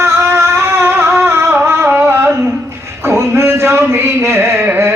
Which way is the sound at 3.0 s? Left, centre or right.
Right.